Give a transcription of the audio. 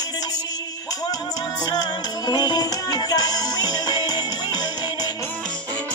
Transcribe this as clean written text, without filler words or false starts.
And see one more time for me. You gotta wait a minute, wait a minute.